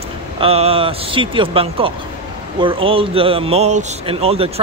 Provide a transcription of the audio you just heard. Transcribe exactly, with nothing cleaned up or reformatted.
uh, city of Bangkok, where all the malls and all the